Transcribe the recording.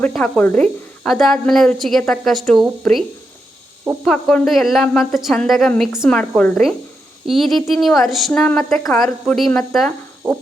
ಬಿಟ್ಟು ಹಾಕ್ಕೊಳ್ರಿ. ಅದಾದಮೇಲೆ ರುಚಿಗೆ ತಕ್ಕಷ್ಟು ಉಪ್ಪು ರೀ. ಉಪ್ಪು ಹಾಕ್ಕೊಂಡು ಎಲ್ಲ ಮತ್ತು ಚೆಂದಾಗ ಮಿಕ್ಸ್ ಮಾಡ್ಕೊಳ್ರಿ. ಈ ರೀತಿ ನೀವು ಅರಿಶಿನ ಮತ್ತು ಖಾರದ ಪುಡಿ ಮತ್ತು ಉಪ್ಪು.